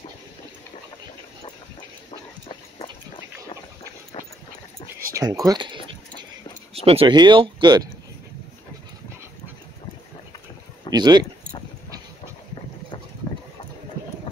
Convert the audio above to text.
Just turn quick. Spencer, heel. Good. Easy.